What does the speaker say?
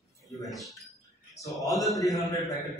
UH. So all the 300 faculty.